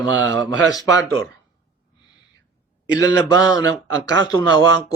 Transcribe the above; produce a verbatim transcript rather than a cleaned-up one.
Ma Mahal Spartor, ilan na ba ang, ang kaso nahawakan ko?